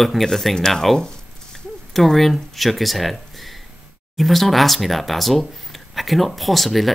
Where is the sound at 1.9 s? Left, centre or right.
Centre.